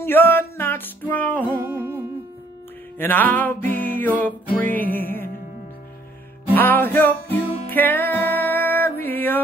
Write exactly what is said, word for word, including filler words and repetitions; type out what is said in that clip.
You're not strong, and I'll be your friend. I'll help you carry on.